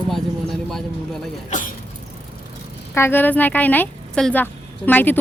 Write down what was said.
माझ्या मनाने माझ्या मुलाला घ्यायला. काय गरज नाही, काय नाही, चल जा. माहिती.